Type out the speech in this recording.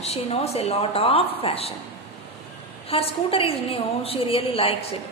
She knows a lot of fashion. Her scooter is new. She really likes it.